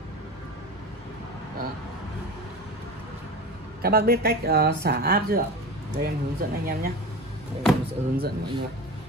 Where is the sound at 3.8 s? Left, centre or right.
Right.